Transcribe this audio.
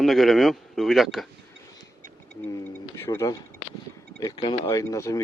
Da göremiyorum. Dur bir dakika. Şuradan ekranı aydınlatayım.